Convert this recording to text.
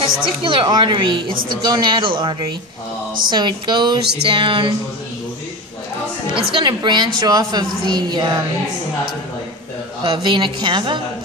Testicular artery, it's the gonadal artery. So it goes down, it's going to branch off of the vena cava.